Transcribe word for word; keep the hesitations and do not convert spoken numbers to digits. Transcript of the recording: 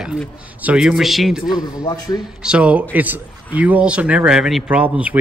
You, So you machined. It's a, it's a little bit of a luxury. So it's you also never have any problems with.